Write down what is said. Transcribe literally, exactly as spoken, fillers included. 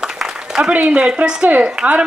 அப்படி இந்த ட்ரஸ்ட் ஆரம்ப.